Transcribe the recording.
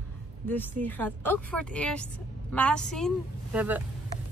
Dus die gaat ook voor het eerst Maas zien. We hebben